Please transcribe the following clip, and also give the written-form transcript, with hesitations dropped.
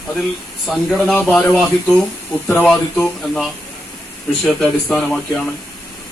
അതിൽ സംഘടനാ ഭാരവാഹിത്വവും ഉത്തരവാദിത്വവും എന്ന വിഷയത്തെ അടിസ്ഥാനമാക്കിയാണ്.